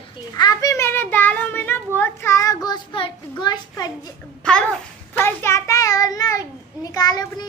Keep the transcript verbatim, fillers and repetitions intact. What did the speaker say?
आप ही मेरे दालों में ना बहुत सारा गोश्त फट गोश्त फट फल फंस जाता है और ना निकालो भी नहीं।